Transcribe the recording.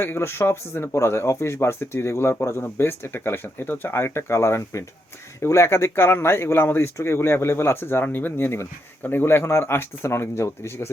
এগুলো সব সিজনে পরা যায়, office, varsity, regular পরার জন্য বেস্ট একটা কালেকশন। এটা হচ্ছে আরেকটা colour and print. এগুলো একাধিক কালার নাই, এগুলো আমাদের স্টকে এগুলো অ্যাভেলেবেল আছে, যারা নেবেন নিয়ে নেবেন, কারণ এগুলো এখন আর আসতেছে না অনেকদিন যাবত। ঋষিকা।